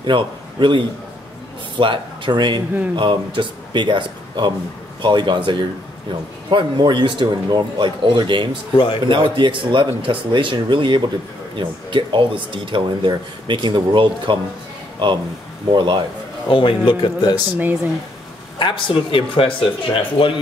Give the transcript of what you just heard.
You know, really flat terrain, just big ass polygons that you're, you know, probably more used to in normal, like older games. Right. But now with DX11 tessellation, you're really able to, you know, get all this detail in there, making the world come more alive. Oh, I mean, look at this. Looks amazing. Absolutely impressive, Jeff. Well,